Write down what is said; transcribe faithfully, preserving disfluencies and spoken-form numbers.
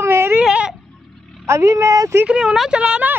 मेरी है, अभी मैं सीख रही हूँ ना चलाना।